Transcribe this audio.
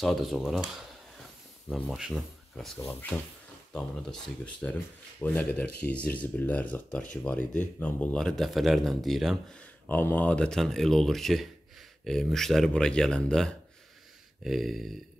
Sadəcə olaraq mən maşını kraskalamışam. Damını da sizə göstərim. O nə qədər ki zirzibillər, zətlər ki var idi. Mən bunları dəfələrlə deyirəm. Amma adətən elə olur ki, müştəri bura gələndə.